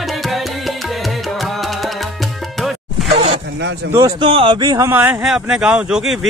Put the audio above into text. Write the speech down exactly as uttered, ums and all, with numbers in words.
दोस्तों अभी हम आए हैं अपने गांव जो कि।